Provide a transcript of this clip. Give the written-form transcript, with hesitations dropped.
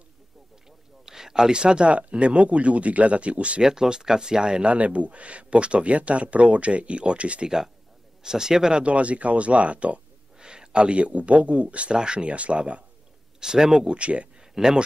Ali sada ne mogu ljudi gledati u svjetlost kad sjaje na nebu, pošto vjetar prođe i očisti ga. Sa sjevera dolazi kao zlato, ali je u Bogu strašnija slava. Svemoguć je, ne može.